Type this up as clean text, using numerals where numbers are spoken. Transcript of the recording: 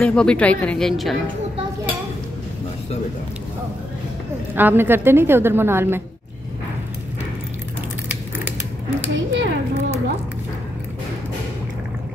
वो भी ट्राई करेंगे इंशाल्लाह। नाश्ता बेटा। आपने करते नहीं थे उधर मोनाल में? सही है।